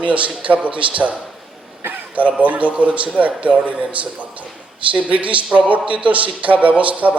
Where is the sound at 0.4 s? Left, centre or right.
Right.